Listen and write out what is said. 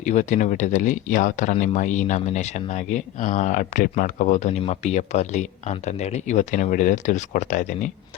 ಇವತ್ತಿನ ವಿಡಿಯೋದಲ್ಲಿ ಯಾವ ಥರ ನಿಮ್ಮ ಇ ನಾಮಿನೇಷನ್ ಆಗಿ ಅಪ್ಡೇಟ್ ಮಾಡ್ಕೋಬೋದು ನಿಮ್ಮ PF ಅಲ್ಲಿ ಅಂತಂದೇಳಿ ಇವತ್ತಿನ ವಿಡಿಯೋದಲ್ಲಿ ತಿಳಿಸ್ಕೊಡ್ತಾ ಇದ್ದೀನಿ.